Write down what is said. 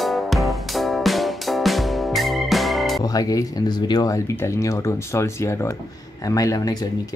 So hi guys, in this video I'll be telling you how to install Crdoll Mi 11X Redmi K